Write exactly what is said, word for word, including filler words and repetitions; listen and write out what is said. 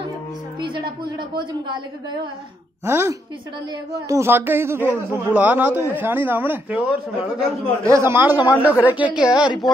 पिछड़ा पुछड़ा को जमगा लेके गयो है। हैं? पिछड़ा ले गयो। तू सागे ही तू बुला ना, तू सियाणी ना बने। और संभालो। ये सामान सामान लो घरे के के है रिपोर्ट।